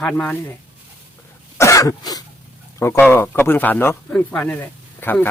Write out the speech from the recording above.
ผ่านมานี่แหละ ก็เพิ่งฝันเนาะ เพิ่งฝันนี่แหละ ครับ